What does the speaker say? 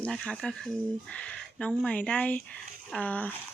นะคะก็คือ น้องใหม่ได้